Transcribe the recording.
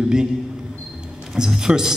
Be the first.